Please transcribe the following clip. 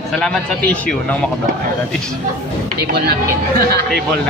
Salamat sa tissue ng McDo. Ay, tissue. Table napkin. Table.